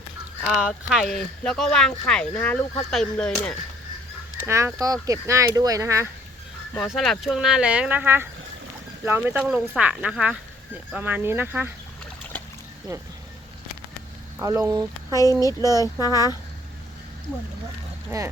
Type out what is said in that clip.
ไข่แล้วก็วางไข่นะคะ ลูกเขาเต็มเลยเนี่ย นะก็เก็บง่ายด้วยนะคะ เหมาะสำหรับช่วงหน้าแล้งนะคะ เราไม่ต้องลงสระนะคะ เนี่ยประมาณนี้นะคะ เนี่ย เอาลงให้มิดเลยนะคะ เนี่ย